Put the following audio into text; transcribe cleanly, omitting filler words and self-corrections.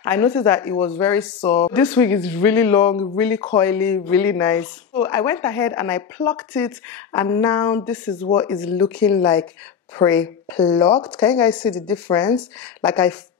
I noticed that it was very soft. This wig is really long, really coily, really nice. So I went ahead and I plucked it, and now this is what is looking like pre-plucked. Can you guys see the difference? Like I